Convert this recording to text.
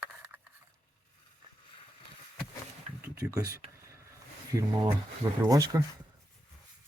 Тут якась фірмова закривачка.